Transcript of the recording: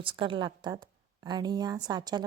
रुचकर लागतात आणि या साच्याला.